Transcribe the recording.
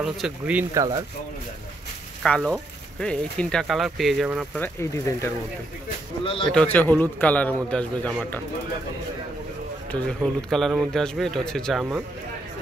হচ্ছে green colour, কালো। হ্যাঁ, এই তিনটা কালার পেয়ে যাবেন আপনারা এই ডিজাইনটার মধ্যে। এটা হচ্ছে হলুদ কালারের মধ্যে আসবে জামাটা, এটা হচ্ছে হলুদ কালারের মধ্যে আসবে। এটা হচ্ছে জামা।